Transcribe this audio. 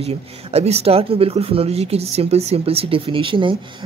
अभी स्टार्ट में बिल्कुल फोनोलॉजी की सिंपल सिंपल सी डेफिनेशन है।